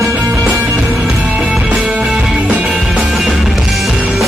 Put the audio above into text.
(no speech)